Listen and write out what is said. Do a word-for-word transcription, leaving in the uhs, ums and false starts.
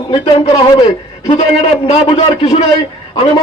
নির্ধারণ করা হবে। সুতরাং এটা না বোঝার কিছু নেই। আমি।